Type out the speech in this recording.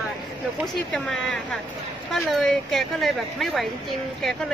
หน่วยกู้ชีพจะมาค่ะ ก็เลยแกก็เลยแบบไม่ไหวจริงๆ แกก็เลย